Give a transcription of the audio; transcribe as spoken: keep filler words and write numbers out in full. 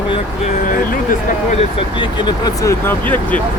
Як е, люди знаходяться, ті, які не працюють на об'єкті.